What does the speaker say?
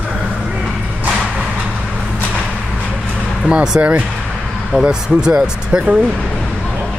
Come on, Sammy. Oh, that's, who's that? Hickory?